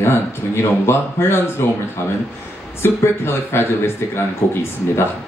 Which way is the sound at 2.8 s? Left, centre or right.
Left.